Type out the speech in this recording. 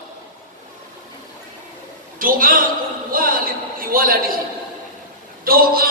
Doaul walid liwaladihi. Doa.